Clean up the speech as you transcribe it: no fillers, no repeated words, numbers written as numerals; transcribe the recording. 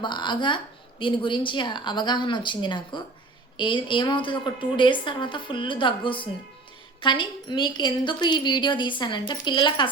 బాగా దీని గురించి అవగాహన వచ్చింది నాకు. ఏమవుతుంది, ఒక 2 డేస్ తర్వాత ఫుల్ దగ్గు వస్తుంది. కానీ మీకు ఎందుకు ఈ వీడియో తీసానంటే పిల్లలకు.